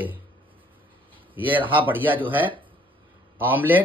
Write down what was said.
ये रहा बढ़िया जो है ऑमलेट।